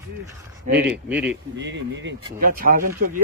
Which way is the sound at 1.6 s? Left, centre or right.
Right.